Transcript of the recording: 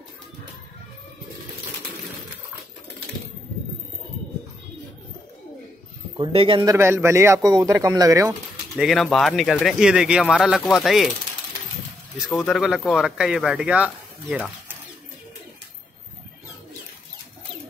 गुड्डे के अंदर भले ही आपको कबूतर कम लग रहे हो, लेकिन अब बाहर निकल रहे हैं। ये देखिए हमारा लकवा था ये, इस कबूतर को लकवा हो रखा है, ये बैठ गया, ये रहा।